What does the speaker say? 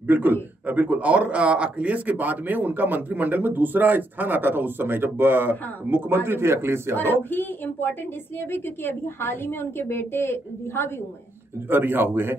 बिल्कुल बिल्कुल। और अखिलेश के बाद में उनका मंत्रिमंडल में दूसरा स्थान आता था उस समय जब मुख्यमंत्री थे अखिलेश यादव। और अभी इम्पोर्टेंट इसलिए भी क्योंकि अभी हाल ही में उनके बेटे रिहा भी हुए हैं। रिहा हुए हैं।